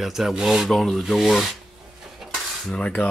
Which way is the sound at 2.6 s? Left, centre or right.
Left.